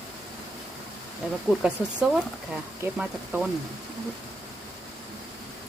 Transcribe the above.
ใบมะกรูดก็สดๆ ค่ะ เก็บมาจากต้น